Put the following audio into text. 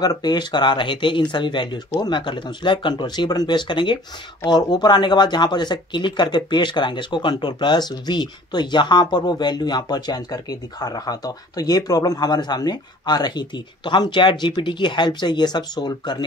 अगर पेस्ट करा रहे थे इन सभी वैल्यूज को, मैं कर लेता हूँ select, control C button paste करेंगे और ऊपर आने के बाद यहाँ पर जैसे क्लिक करके पेस्ट कराएंगे इसको Ctrl+V, तो यहाँ पर वो वैल्यू यहाँ पर चेंज करके दिखा रहा था। तो ये प्रॉब्लम हमारे सामने आ रही थी, तो हम चैट जीपीटी की हेल्प से ये सब सोल्व करने।